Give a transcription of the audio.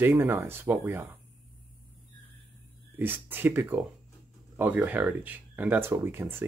Demonise what we are is typical of your heritage, and that's what we can see.